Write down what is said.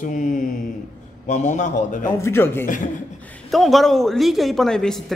Uma mão na roda, velho. É um videogame. Então agora liga aí pra nós ver esse trem.